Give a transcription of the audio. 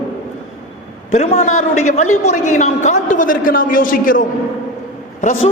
பெருமானாருடைய வழிமுறையை நாம் காட்டுவதற்கு நாம் யோசிக்கிறோம்.